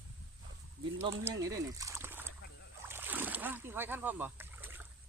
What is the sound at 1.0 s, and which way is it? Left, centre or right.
Speech, centre.